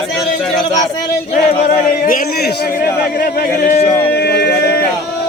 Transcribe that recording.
4200।